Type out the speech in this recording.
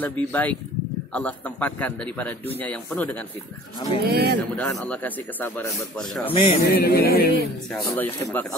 Lebih baik Allah tempatkan daripada dunia yang penuh dengan fitnah. Amin. Mudah-mudahan Allah kasih kesabaran buat keluarga. Amin. Allah yuhibbak.